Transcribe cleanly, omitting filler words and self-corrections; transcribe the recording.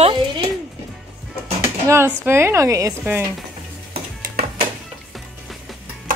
You want a spoon? I'll get you a spoon.